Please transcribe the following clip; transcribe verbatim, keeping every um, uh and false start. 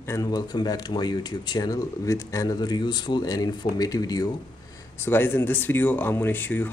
And welcome back to my YouTube channel with another useful and informative video. So guys, in this video I'm going to show you